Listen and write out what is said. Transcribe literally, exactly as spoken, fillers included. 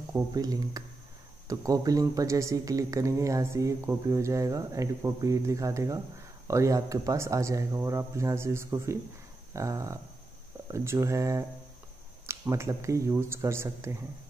Copy link, तो copy link पर जैसे ही क्लिक करेंगे यहाँ से ये कॉपी हो जाएगा, एड कॉपी दिखा देगा और ये आपके पास आ जाएगा और आप यहाँ से इसको फिर आ, जो है मतलब कि यूज़ कर सकते हैं।